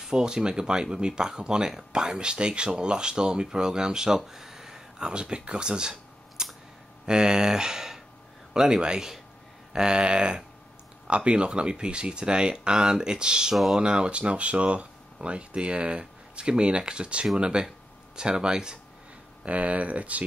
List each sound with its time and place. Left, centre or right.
0.0 s speech: centre
19.4 s speech: right